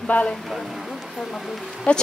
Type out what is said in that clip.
بله.